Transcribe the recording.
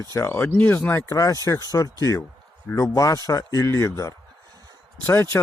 Одні з найкращих сортів Любаша і Лідер. Це